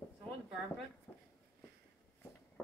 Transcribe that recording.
Someone's burping.